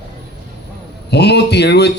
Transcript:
370.